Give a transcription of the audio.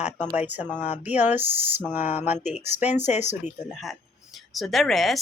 At pambayad sa mga bills, mga monthly expenses, so dito lahat. So the rest,